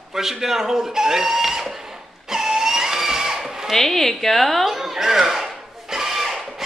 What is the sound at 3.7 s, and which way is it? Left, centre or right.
Speech, centre.